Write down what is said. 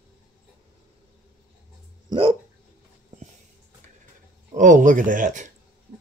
Nope. Oh, look at that.